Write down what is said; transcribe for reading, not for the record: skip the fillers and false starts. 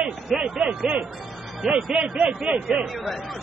Бей, бей, бей! Бей, бей, бей, бей, бей!